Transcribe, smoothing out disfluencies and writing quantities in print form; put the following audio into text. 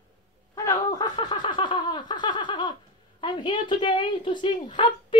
Hello, I'm here today to sing Happy.